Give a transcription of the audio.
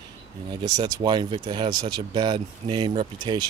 And I guess that's why Invicta has such a bad name reputation.